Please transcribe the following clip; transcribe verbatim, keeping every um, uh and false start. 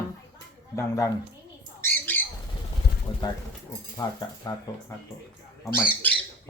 ดังดัง โอ้ยตายโอ้พลาดกะพลาดโต๊ะพลาดโต๊ะเอาใหม่